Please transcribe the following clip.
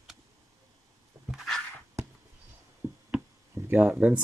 We've got Vincent.